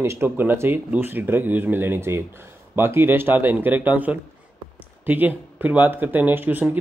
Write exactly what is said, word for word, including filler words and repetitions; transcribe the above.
Stop करना चाहिए, दूसरी ड्रग यूज में लेनी चाहिए। बाकी rest are the incorrect answer. ठीक है, फिर बात करते हैं नेक्स्ट क्वेश्चन की।